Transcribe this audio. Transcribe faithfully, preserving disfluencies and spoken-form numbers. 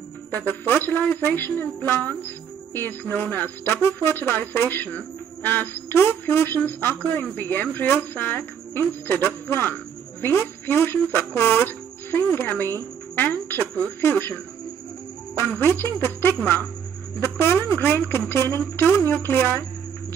That the fertilization in plants is known as double fertilization, as two fusions occur in the embryo sac instead of one. These fusions are called syngamy and triple fusion. On reaching the stigma, the pollen grain containing two nuclei